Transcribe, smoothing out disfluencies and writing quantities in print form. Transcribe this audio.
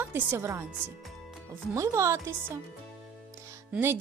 Вранці, вмиватися. Не.